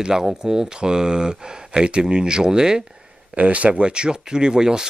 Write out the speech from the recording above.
De la rencontre, a été venue une journée. Sa voiture, tous les voyants.